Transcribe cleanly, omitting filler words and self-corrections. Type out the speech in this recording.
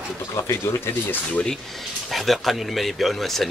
Donc la feuille de route هذه هي الزوالي، تحضير قانون المالية بعنوان سنة.